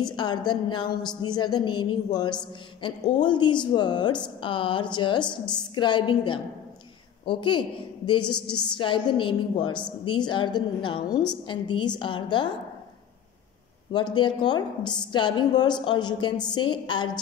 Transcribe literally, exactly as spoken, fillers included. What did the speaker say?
These are the nouns, these are the naming words, and all these words are just describing them. Okay, they just describe the naming words. These are the nouns and these are the, what they are called, describing words, or you can say.